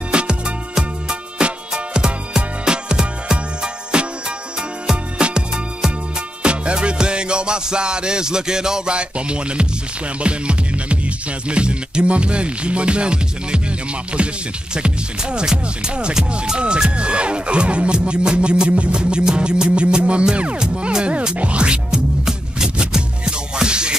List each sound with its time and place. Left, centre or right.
0.1 s music: right
1.4 s music: right
11.4 s speech: right
21.4 s music: right